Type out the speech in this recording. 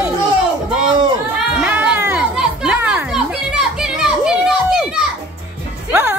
Come on. 9, 9. Get it up, get it up, get it up, get it up.